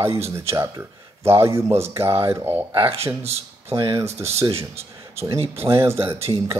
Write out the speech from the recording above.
Values in the chapter. Value must guide all actions, plans, decisions. So any plans that a team